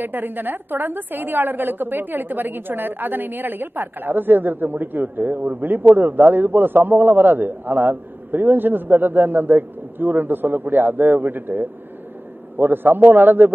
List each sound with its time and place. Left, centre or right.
0.0 s a woman's voice: right